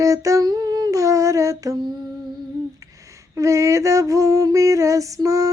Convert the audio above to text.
భారతం భారతం వేదభూమిరస్మాకం.